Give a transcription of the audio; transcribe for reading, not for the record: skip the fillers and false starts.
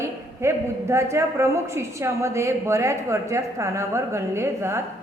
हे बुद्धाच्या प्रमुख शिष्यामध्ये बऱ्याच वरच्या स्थानावर गणले जात.